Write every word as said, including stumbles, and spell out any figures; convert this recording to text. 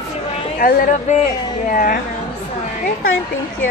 A little bit, yeah. You're fine, thank you.